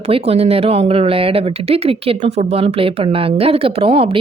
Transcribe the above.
போய் கொஞ்ச நேரம் அவங்கள விளையாட விட்டுட்டு கிரிக்கெட்டும் ஃபுட்பாலும் ப்ளே பண்ணாங்க. அதுக்கப்புறம் அப்படியே.